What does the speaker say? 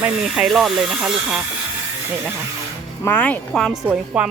ไม่มีใครรอดเลยนะคะ ลูกค้า นี่นะคะ ไม้ความสวยความ